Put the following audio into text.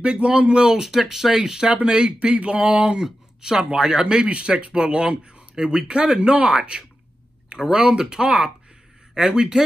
Big long willow stick, say 7, 8 feet long, something like that, maybe 6 foot long. And we cut a notch around the top, and we take